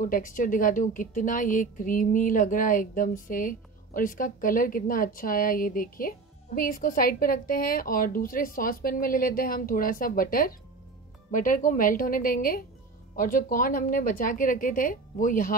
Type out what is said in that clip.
Texture दिखाती हूँ कितना ये क्रीमी लग रहा है एकदम से, और इसका कलर कितना अच्छा आया ये देखिए। अभी इसको साइड पे रखते हैं और दूसरे सॉस पैन में ले लेते हैं हम थोड़ा सा बटर। बटर को मेल्ट होने देंगे और जो कॉर्न हमने बचा के रखे थे वो यहाँ।